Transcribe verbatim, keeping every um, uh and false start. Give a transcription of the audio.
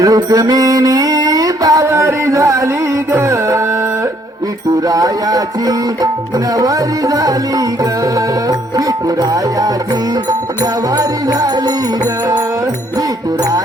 रुक्मिणी बावरी झाली ग, विठुरायाची नवरी झाली ग, विठुरायाची नवरी झाली ग, विठुराया.